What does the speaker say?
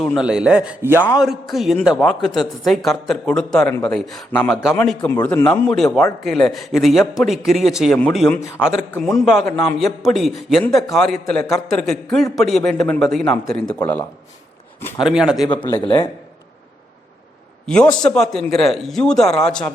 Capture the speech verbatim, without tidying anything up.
சூழ்நிலையில யாருக்கு இந்த வாக்குத்தத்தத்தை கர்த்தர் கொடுத்தார் என்பதை நாம கவனிக்கும் பொழுது நம்முடைய வாழ்க்கையில இது எப்படி கிரியை செய்ய முடியும், அதற்கு முன்பாக நாம் எப்படி எந்த காரியத்தில் கர்த்தருக்கு கீழ்ப்படிய வேண்டும் என்பதை நாம் தெரிந்து கொள்ளலாம். அருமையான தேவ பிள்ளைகளே, யோசபாத் என்கிற யூதா ராஜா.